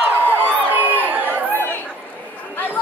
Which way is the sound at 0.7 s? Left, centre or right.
Right.